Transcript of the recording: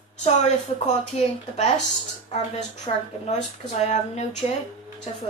Sorry if the quality ain't the best and there's cranking noise because I have no chair except for